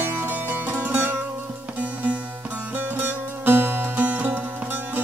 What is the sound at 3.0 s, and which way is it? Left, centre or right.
Music, right.